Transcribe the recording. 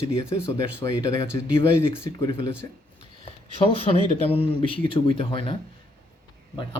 দিয়েছে, so that's why এটা দেখাচ্ছে ডিভাইস এক্সিট করে ফেলেছে। সমস্যা নেই, এটা তেমন বেশি কিছু বইতে হয় না, বাট।